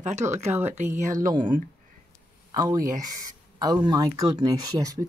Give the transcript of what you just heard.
I've had a little go at the lawn. Oh yes. Oh my goodness, yes, we've